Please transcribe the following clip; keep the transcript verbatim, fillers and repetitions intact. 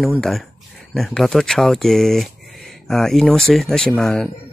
Nún đợi nè lo tốt sau chị à ít nú xứ đó là mà.